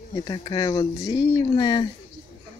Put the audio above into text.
И такая вот дивная.